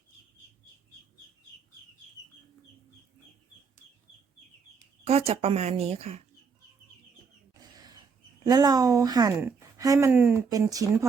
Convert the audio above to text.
ก็จะประมาณนี้ค่ะ แล้วเราหั่นให้มันเป็นชิ้นพอ